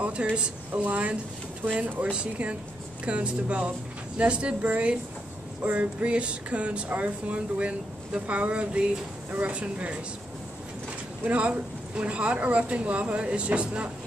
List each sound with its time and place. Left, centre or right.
0.0 s speech: right
11.2 s speech: right